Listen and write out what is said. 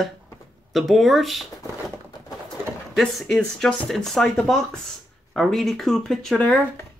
The board. This is just inside the box. A really cool picture there.